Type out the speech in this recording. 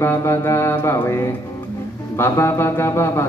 Baba da bawe, baba ba da baba.